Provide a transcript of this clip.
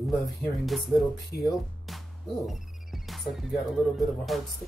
Love hearing this little peel. Ooh, looks like we got a little bit of a hard stick.